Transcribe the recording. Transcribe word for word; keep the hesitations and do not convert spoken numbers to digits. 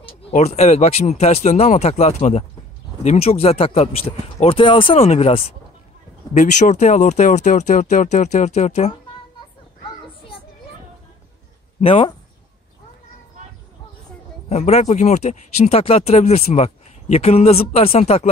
Or- evet bak şimdi ters döndü ama takla atmadı. Demin çok güzel takla atmıştı. Ortaya alsana onu biraz. Bebiş ortaya al. Ortaya, ortaya, ortaya, ortaya, ortaya, ortaya, ortaya, ortaya. Ne o? Ha, bırak bakayım ortaya. Şimdi takla attırabilirsin bak. Yakınında zıplarsan takla.